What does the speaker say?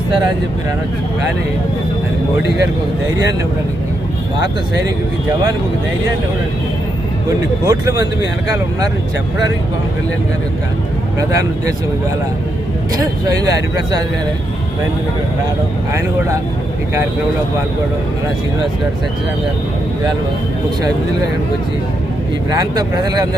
చేస్తారా అని చెప్పి అనొచ్చు. కానీ అది మోడీ గారికి ఒక ధైర్యాన్ని ఇవ్వడానికి, పాత సైనికుడికి, జవాన్కి ఒక ధైర్యాన్ని ఇవ్వడానికి, కొన్ని కోట్ల మంది మీ వెనకాల ఉన్నారని చెప్పడానికి పవన్ కళ్యాణ్ గారి యొక్క ప్రధాన ఉద్దేశం. ఇవాళ స్వయంగా హరిప్రసాద్ గారే బయలుదేరి ఇక్కడికి రావడం, ఆయన కూడా ఈ కార్యక్రమంలో పాల్గొనడం, అలా శ్రీనివాస్ గారు, సత్యనారాయణ గారు ఇవాళ ముఖ్య అతిథులుగా ఇక్కడికి వచ్చి ఈ ప్రాంత ప్రజలందరికీ.